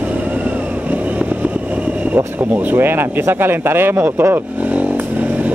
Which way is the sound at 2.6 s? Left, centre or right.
Right.